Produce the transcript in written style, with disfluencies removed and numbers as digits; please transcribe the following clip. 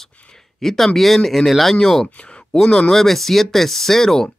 Y también en el año 1970.